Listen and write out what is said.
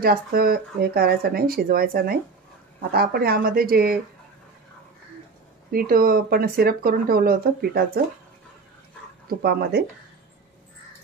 जास्त हे करायचं नाही, शिजवायचा नाही. आता आपण ह्यामध्ये जे पीठ आपण सिरप करून ठेवलं होतं पिठाचं तुपामध्ये.